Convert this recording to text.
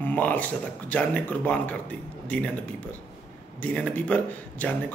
माल से ज़्यादा जानें कुर्बान कर दी दीन नबी पर, दीन नबी पर जानें।